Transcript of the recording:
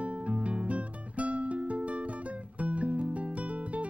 (no speech)